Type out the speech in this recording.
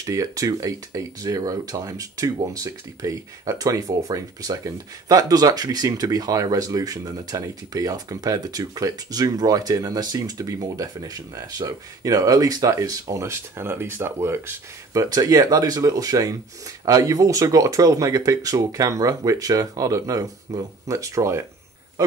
At 2880 times 2160p at 24 frames per second. That does actually seem to be higher resolution than the 1080p. I've compared the two clips, zoomed right in, and there seems to be more definition there. So, you know, at least that is honest, and at least that works. But yeah, that is a little shame. You've also got a 12 megapixel camera, which I don't know. Well, let's try it.